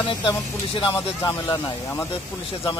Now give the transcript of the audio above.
তেমন পুলিশের আমাদের ঝামেলা নাই, আমাদের পুলিশের ঝামেলা।